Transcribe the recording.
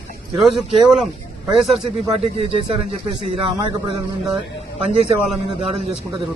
ఈరోజు కేవలం వైఎస్ఆర్సీపీ పార్టీకి చేశారని చెప్పేసి ఇలా అమాయక ప్రజల మీద, పనిచేసే వాళ్ళ మీద దాడులు చేసుకుంటూ తిరుగుతున్నారు.